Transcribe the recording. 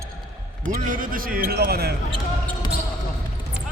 물 흐르듯이 흘러가는.